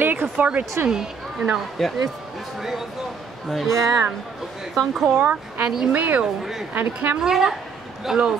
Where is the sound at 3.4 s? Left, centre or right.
Centre.